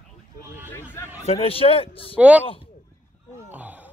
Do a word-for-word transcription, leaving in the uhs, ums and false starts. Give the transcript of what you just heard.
Finish it. Go on. Oh.